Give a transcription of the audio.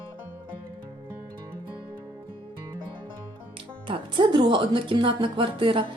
Так, це друга однокімнатна квартира.